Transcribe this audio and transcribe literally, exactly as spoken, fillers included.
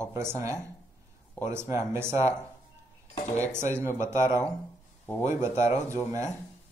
Operation है और इसमें हमेशा जो एक्सरसाइज मैं बता रहा हूँ वो वही बता रहा हूँ जो मैं।